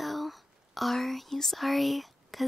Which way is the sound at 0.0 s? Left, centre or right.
Centre.